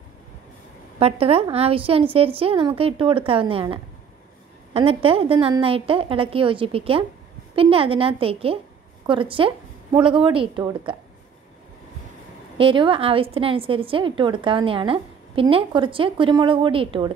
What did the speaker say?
Butter ആവശ്യമനുസരിച്ച് നമുക്ക് ഇട്ട് കൊടുക്കാവുന്നതാണ്. എന്നിട്ട് ഇത് നന്നായിട്ട് ഇളക്കി യോജിപ്പിക്കാം. പിന്നെ അതിനകത്തേക്ക് കുറച്ച് മുളക് പൊടി ഇട്ട് കൊടുക്കുക. എരിവ് ആവശ്യത്തിനനുസരിച്ച് ഇട്ട് കൊടുക്കാവുന്നതാണ്. പിന്നെ കുറച്ച് കുരുമുളക് പൊടി ഇട്ട് കൊടുക്കുക.